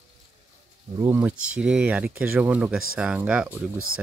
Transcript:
Uri umukire ariko ejo bundi ugasanga uri gusa.